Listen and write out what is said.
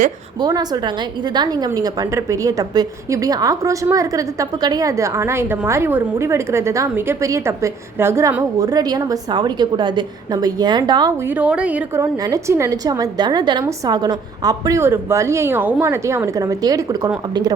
போனா சொல்கிறாங்க, இதுதான் நீங்கள் பண்ணுற பெரிய தப்பு. இப்படி ஆக்ரோஷமாக இருக்கிறது தப்பு கிடையாது, ஆனால் இந்த மாதிரி ஒரு முடிவெடுக்கிறது தான் மிகப்பெரிய தப்பு. ரகுராம ஒரு அடியாக நம்ம சாவடிக்கக்கூடாது. நம்ம ஏன்டா உயிரோடு இருக்கிறோம்னு நினச்சி நினச்சி அவன் தினமும் சாகணும். அப்படி ஒரு வலியையும் அவமானத்தையும் அவனுக்கு நம்ம தேடி கொடுக்கணும் அப்படிங்கிற.